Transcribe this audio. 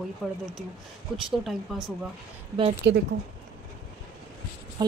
वही पढ़ देती हूँ, कुछ तो टाइम पास होगा बैठ के। देखो।